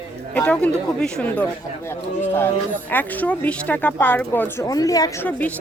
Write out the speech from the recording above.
এটাও কিন্তু খুবই সুন্দর। 120 টাকা পার গজ, অনলি 120।